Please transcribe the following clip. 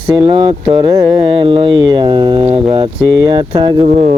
ছিল তোরে লইয়া বাঁচিয়া থাকবো।